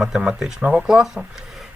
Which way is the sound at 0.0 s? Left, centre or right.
Centre.